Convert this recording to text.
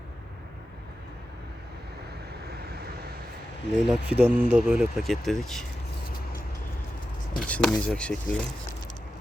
Leylak fidanını da böyle paketledik. Açılmayacak şekilde.